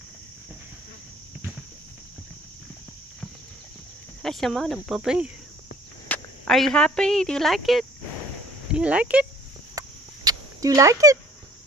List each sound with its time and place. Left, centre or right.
4.2 s a woman's voice: centre
6.1 s cricket: left
6.4 s a woman's voice: centre
8.6 s speech: centre
9.8 s a sound: right